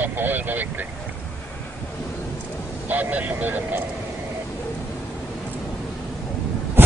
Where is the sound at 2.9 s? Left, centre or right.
Right.